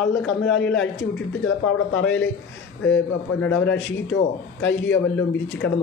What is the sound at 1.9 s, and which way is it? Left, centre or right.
Speech, left.